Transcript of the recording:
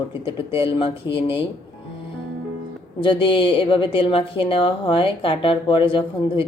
বটিতে একটু তেল মাখিয়ে নেই। যদি এভাবে তেল মাখিয়ে নেওয়া হয়, কাটার পরে যখন ধুইতে